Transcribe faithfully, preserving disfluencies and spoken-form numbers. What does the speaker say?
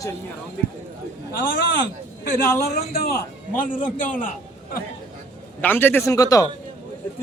কালা রং, এটা আল্লাহর রং দেওয়া, মানুষ রং দেওয়া না। দাম চাইতেছেন কত?